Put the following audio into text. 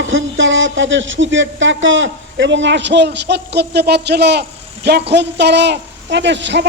যখন তারা তাদের সুদের টাকা এবং আসল শোধ করতে পারছে না, যখন তারা তাদের।